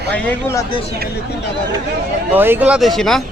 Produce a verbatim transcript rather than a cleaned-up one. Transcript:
এগুলা দেশি। ও, এইগুলা দেশি না?